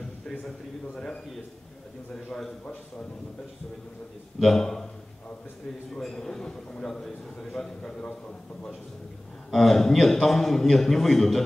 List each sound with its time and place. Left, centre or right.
0.9 s a man's voice: centre
4.4 s a man's voice: centre
5.9 s a man's voice: centre
9.5 s a man's voice: centre